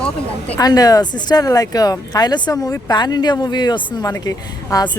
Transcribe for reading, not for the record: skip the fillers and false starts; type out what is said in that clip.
అంతే. And sister, like Hailesah movie pan India movie వస్తుంది మనకి.